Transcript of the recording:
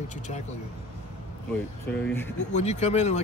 To tackle you? Wait, say that again. When you come in and like.